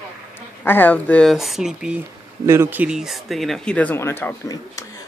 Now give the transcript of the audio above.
I have the sleepy little kitties. You know, he doesn't want to talk to me.